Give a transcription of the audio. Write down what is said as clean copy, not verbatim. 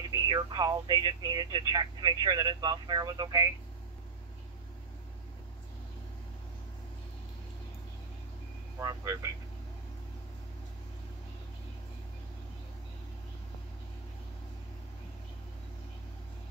To be your call. They just needed to check to make sure that his welfare was okay. I'm clear, thanks.